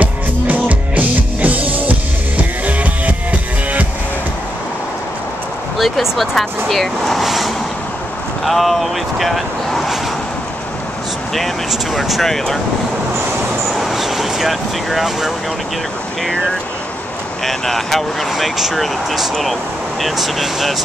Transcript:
Lucas, what's happened here? Oh, we've got some damage to our trailer. So we've got to figure out where we're going to get it repaired and how we're going to make sure that this little incident doesn't.